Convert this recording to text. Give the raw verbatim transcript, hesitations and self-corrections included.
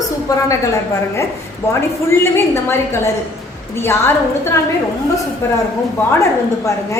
சூப்பரான கலர் பாருங்க. பாடி ஃபுல்லுமே இந்த மாதிரி கலர். இது யார் உடுத்தினாலுமே ரொம்ப சூப்பராக இருக்கும். பார்டர் வந்து பாருங்க.